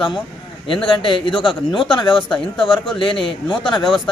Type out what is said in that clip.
ఎందుకంటే ఇది ఒక నూతన వ్యవస్థ, ఇంతవరకు లేని నూతన వ్యవస్థ.